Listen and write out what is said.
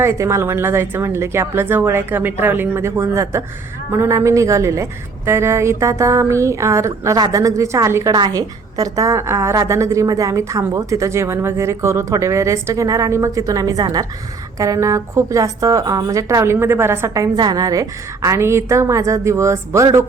येते मालवणला जायचं म्हणलं की आपलं जवळ आहे, कमी ट्रॅव्हलिंगमध्ये होऊन जातं, म्हणून आम्ही निघालेलो आहे. तर इथं आता आम्ही राधानगरीच्या अलीकडं आहे. तर आता राधानगरीमध्ये आम्ही थांबू, तिथं जेवण वगैरे करू, थोडे वेळ रेस्ट घेणार आणि मग तिथून आम्ही जाणार, कारण खूप जास्त म्हणजे ट्रॅव्हलिंगमध्ये बराचसा टाईम जाणार आहे. आणि इथं माझं दिवसभर डोकं.